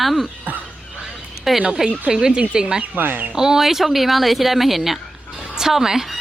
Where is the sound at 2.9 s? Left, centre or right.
Right.